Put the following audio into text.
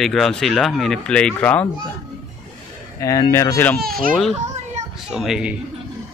Playground sila, mini playground. And meron silang pool. So may